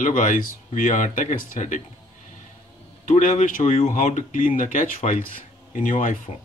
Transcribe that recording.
Hello guys, we are Tech Aesthetic. Today I will show you how to clean the cache files in your iPhone.